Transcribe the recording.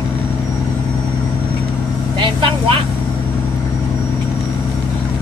Đèn văn hóa.